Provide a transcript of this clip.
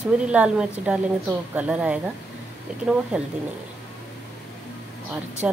कश्मीरी लाल मिर्च डालेंगे तो कलर आएगा, लेकिन वो हेल्दी नहीं है। और चलो।